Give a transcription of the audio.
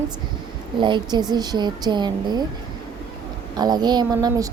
Like చేసి share చేయండి. అలాగే ఏమన్నా.